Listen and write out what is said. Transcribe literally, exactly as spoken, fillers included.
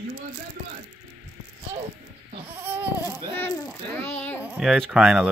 You want that one? You bet. Thanks. Yeah, he's crying a little.